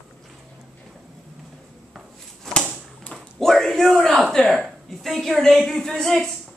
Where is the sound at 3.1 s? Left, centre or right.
Centre.